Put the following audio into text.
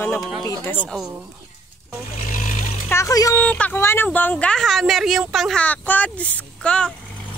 Nagpipitas, oh. Kako yung pakwan ng bongga, hammer yung panghakot. Diyos ko.